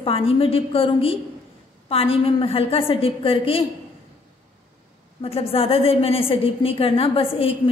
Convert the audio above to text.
पानी में डिप करूँगी। पानी में हल्का सा डिप करके, मतलब ज़्यादा देर मैंने इसे डिप नहीं करना, बस 1 मिनट।